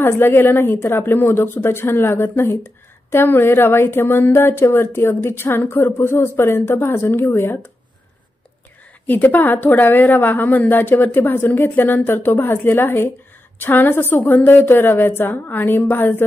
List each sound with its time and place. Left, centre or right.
0.0 s speech: left
9.0 s a woman's voice: left